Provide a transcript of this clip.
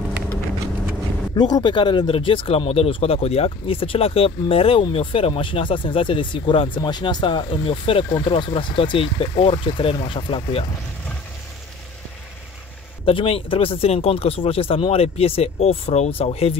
Lucru pe care îl îndrăgesc la modelul Skoda Kodiaq este acela că mereu îmi oferă mașina asta senzație de siguranță. Mașina asta îmi oferă control asupra situației pe orice teren m-aș afla cu ea. Dragii mei, trebuie să ținem cont că SUV-ul acesta nu are piese off-road sau heavy.